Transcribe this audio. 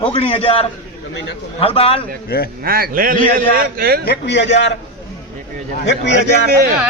19,000. હાલ બાલ. 20,000, 21,000, 21,000.